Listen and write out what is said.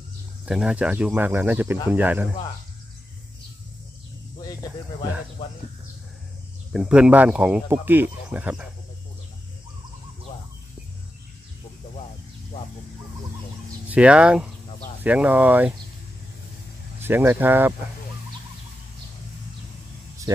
แต่น่าจะอายุมากแล้วน่าจะเป็นคุณยายแล้วนะ เป็นเพื่อนบ้านของปุ๊กกี้นะครับ เสียงหน่อย เสียงหน่อยครับ